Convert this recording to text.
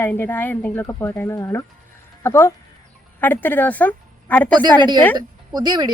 അതിന്റെതായ എന്തെങ്കിലുമൊക്കെ പോരായ്മ കാണും. അപ്പോൾ അടുത്തൊരു ദിവസം അടുത്ത സ്ഥലത്ത് പുതിയ വീഡിയോ.